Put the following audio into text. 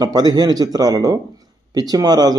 15 చిత్రాలలో పిచ్చిమారాజు.